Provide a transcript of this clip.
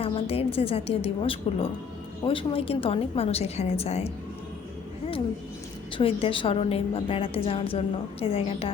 আমাদের যে জাতীয় দিবসগুলো, ওই সময় কিন্তু অনেক মানুষ এখানে যায়, হ্যাঁ, শহীদদের স্মরণে বা বেড়াতে যাওয়ার জন্য এই জায়গাটা।